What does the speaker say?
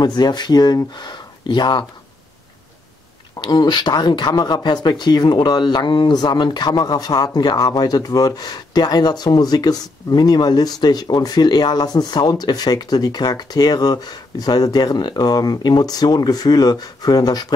Mit sehr vielen, ja, starren Kameraperspektiven oder langsamen Kamerafahrten gearbeitet wird. Der Einsatz von Musik ist minimalistisch und viel eher lassen Soundeffekte die Charaktere, beziehungsweise deren Emotionen, Gefühle füreinander sprechen.